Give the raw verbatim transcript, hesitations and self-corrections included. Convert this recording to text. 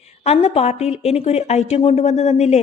അന്ന് പാർട്ടിയിൽ എനിക്കൊരു ഐറ്റം കൊണ്ടുവന്ന് തന്നില്ലേ?